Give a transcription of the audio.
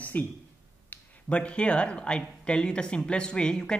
see. But here I tell you the simplest way, you can